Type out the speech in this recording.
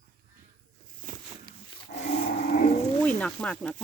อุ้ยหนักมากหนัก